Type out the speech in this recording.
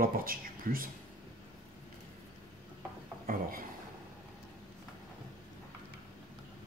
La partie du plus. Alors.